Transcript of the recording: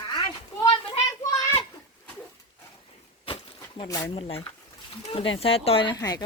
กวนไปแทงกวน หมดไหลหมดไหล หมดแดงไส้ตอยนะหาย